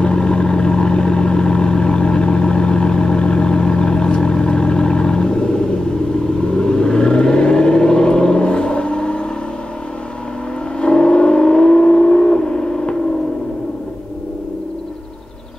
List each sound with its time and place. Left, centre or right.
0.0 s vehicle: left
10.8 s vehicle: left